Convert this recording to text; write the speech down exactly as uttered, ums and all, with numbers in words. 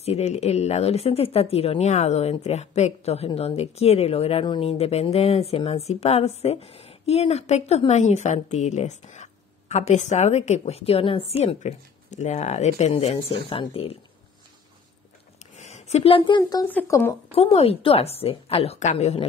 Es decir, el, el adolescente está tironeado entre aspectos en donde quiere lograr una independencia, emanciparse, y en aspectos más infantiles, a pesar de que cuestionan siempre la dependencia infantil. Se plantea entonces cómo, cómo habituarse a los cambios en el